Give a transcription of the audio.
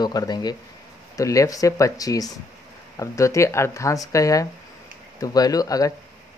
कर देंगे तो लेफ्ट से 25। अब द्वितीय अर्धांश का है तो वैल्यू अगर।